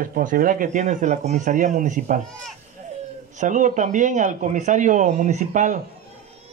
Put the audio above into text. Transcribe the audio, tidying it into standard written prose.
Responsabilidad que tienes de la comisaría municipal. Saludo también al comisario municipal.